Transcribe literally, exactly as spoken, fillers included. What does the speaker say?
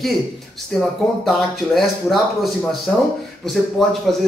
Aqui, sistema contactless por aproximação, você pode fazer.